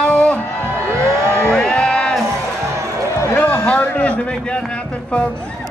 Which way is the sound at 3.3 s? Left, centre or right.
Left.